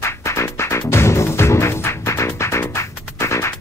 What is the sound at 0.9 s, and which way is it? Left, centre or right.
Music, left.